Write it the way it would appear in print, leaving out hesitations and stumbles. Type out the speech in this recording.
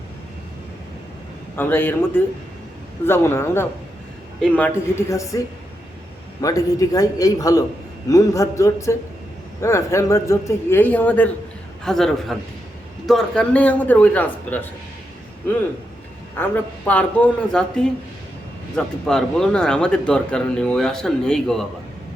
আমরা এর মধ্যে যাব না। আমরা এই মাটি ঘেঁটে খাচ্ছি, মাটি ঘেঁটে খাই, এই ভালো। নুন ভাত জড়ছে, হ্যাঁ, ফ্যান ভাত জড়ছে, এই আমাদের হাজারো শান্তি। দরকার নেই আমাদের ওই রাজপ্রাসাদ। আমরা পারবো না, জাতি জাতি পারবো না, আমাদের দরকার নেই, ওই আশা নেই গো বাবা।